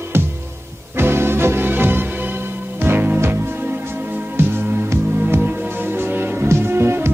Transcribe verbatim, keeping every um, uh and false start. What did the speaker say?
(no speech)